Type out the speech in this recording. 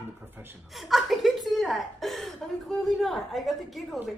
The professional. I can see that. I'm clearly not. I got the giggles.